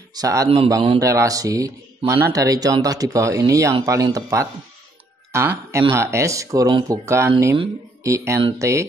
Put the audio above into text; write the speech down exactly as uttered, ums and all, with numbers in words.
Saat membangun relasi, mana dari contoh di bawah ini yang paling tepat? A. M H S kurung buka N I M I N T.